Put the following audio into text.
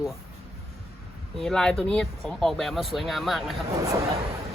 นี่ลายตัวนี้ผมออกแบบมาสวยงามมากนะครับท่านผู้ชมนะ